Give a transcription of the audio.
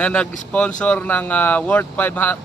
Na nag-sponsor ng worth